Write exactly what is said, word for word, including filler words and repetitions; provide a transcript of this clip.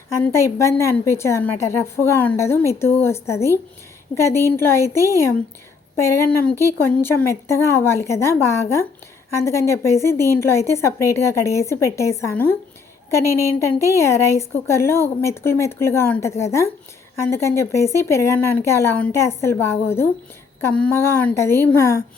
అంత ఇబ్బంది అనిపించదు అనమాట, రఫ్గా ఉండదు, మెతువుగా వస్తుంది. ఇంకా దీంట్లో అయితే పెరగన్నంకి కొంచెం మెత్తగా అవ్వాలి కదా బాగా, అందుకని చెప్పేసి దీంట్లో అయితే సపరేట్గా కడిగేసి పెట్టేశాను. ఇంకా నేనేంటంటే రైస్ కుక్కర్లో మెతుకులు మెతుకులుగా ఉంటుంది కదా, అందుకని చెప్పేసి పెరగన్నానికి అలా ఉంటే అస్సలు బాగోదు, కమ్మగా ఉంటుంది. మా.